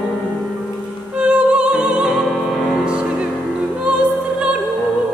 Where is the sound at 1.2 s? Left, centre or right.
Centre.